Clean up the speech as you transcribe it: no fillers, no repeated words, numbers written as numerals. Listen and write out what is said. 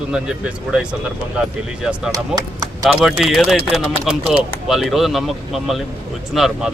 ఉందని చెప్పేసి కూడా ఈ సందర్భంగా తెలియజేస్తున్నాము. కాబట్టి ఏదైతే నమ్మకంతో వాళ్ళు ఈరోజు మమ్మల్ని వచ్చినారు మా.